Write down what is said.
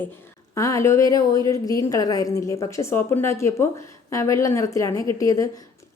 ആ aloe vera oil ഒരു green കളറായിരുന്നില്ലേ, പക്ഷേ സോപ്പുണ്ടാക്കിയപ്പോൾ വെള്ള നിറത്തിലാണ് കിട്ടിയത്.